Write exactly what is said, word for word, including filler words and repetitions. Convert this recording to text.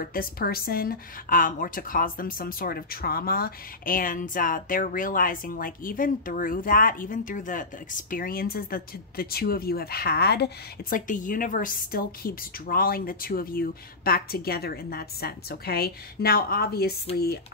This person um, or to cause them some sort of trauma. And uh, they're realizing, like, even through that, even through the, the experiences that t- the two of you have had, it's like the universe still keeps drawing the two of you back together in that sense, okay? Now, obviously,